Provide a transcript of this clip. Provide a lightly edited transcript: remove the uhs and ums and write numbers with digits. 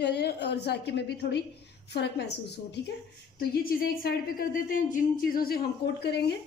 और जायके में भी थोड़ी फ़र्क महसूस हो, ठीक है। तो ये चीज़ें एक साइड पे कर देते हैं जिन चीज़ों से हम कोट करेंगे।